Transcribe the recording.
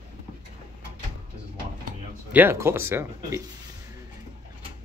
This is locked from the outside. Yeah, of course, yeah.